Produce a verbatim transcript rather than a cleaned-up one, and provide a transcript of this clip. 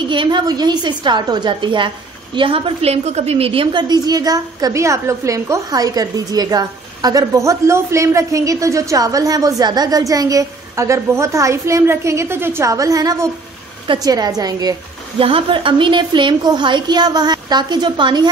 Game है वो यहीं से स्टार्ट हो जाती है। यहाँ पर फ्लेम को कभी मीडियम कर दीजिएगा, कभी आप लोग फ्लेम को हाई कर दीजिएगा। अगर बहुत लो फ्लेम रखेंगे तो जो चावल हैं वो ज़्यादा गल जाएंगे, अगर बहुत हाई फ्लेम रखेंगे तो जो चावल है ना वो कच्चे रह जाएंगे। यहाँ पर अम्मी ने फ्लेम को हाई किया हुआ है ताकि जो पानी है।